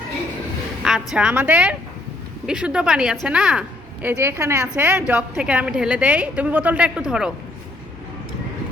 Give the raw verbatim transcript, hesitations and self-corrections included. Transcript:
আচ্ছা, আমাদের বিশুদ্ধ পানি আছে না? এই যে এখানে আছে, জগ থেকে আমি ঢেলে দেই। তুমি বোতলটা একটু ধরো।